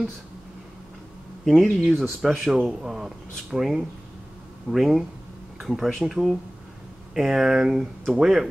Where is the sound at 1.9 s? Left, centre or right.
Centre.